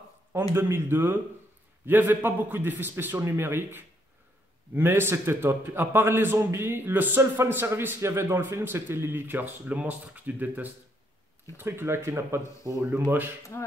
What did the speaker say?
En 2002, il n'y avait pas beaucoup d'effets spéciaux numériques, mais c'était top. À part les zombies, le seul fan service qu'il y avait dans le film, c'était les Lickers, le monstre que tu détestes. Le truc là qui n'a pas de peau, le moche.